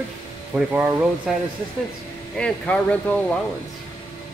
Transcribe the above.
24-hour roadside assistance, and car rental allowance.